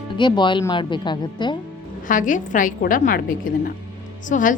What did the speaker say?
ಹಾಗೆ ಬಾಯ್ಲ್ ಮಾಡಬೇಕಾಗತ್ತೆ, ಹಾಗೆ ಫ್ರೈ ಕೂಡ ಮಾಡಬೇಕು ಇದನ್ನು. ಸೊ.